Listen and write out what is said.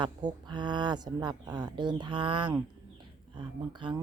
พกพาสำหรับเดินทาง บางครั้ง